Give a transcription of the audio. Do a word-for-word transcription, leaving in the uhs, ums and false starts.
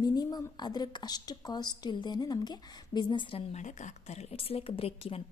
Minimum ಅದ್ರಕ್ಕೆ ಅಷ್ಟು cost ಇಲ್ಲದೇ ನಮಗೆ ಬಿಸ್ನೆಸ್ ರನ್ ಮಾಡೋಕ್ಕೆ ಆಗ್ತಾಯಿರಲ್ಲ. It's like break even.